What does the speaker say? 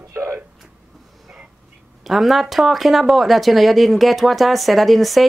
Side. I'm not talking about that, you know. You didn't get what I said. I didn't say